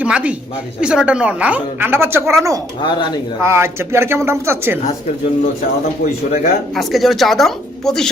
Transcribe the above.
মাদি? মাদি। পিছনেটা নর না? আন্ডা বাচ্চা করানো? হ্যাঁ, রানিং। আচ্ছা, পেয়ার কেমন দাম চাচ্ছেন? আজকের জন্য চাওয়া দাম 2500 টাকা। আজকে যেন চা দাম 2500।